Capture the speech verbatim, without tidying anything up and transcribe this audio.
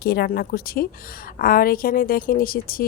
রান্না করছি। আর এখানে দেখেন এসেছি।